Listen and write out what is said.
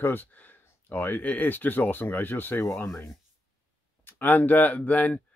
Because it's just awesome, guys. You'll see what I mean. And then